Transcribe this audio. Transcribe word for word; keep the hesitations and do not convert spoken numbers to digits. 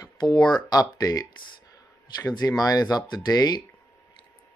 For updates. As you can see, mine is up to date.